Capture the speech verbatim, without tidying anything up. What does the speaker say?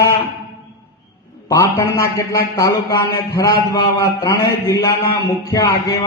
પાટણના કેટલાક તાલુકા અને થરાદ વાવા ત્રણેય જિલ્લાના મુખ્ય આગેવાન.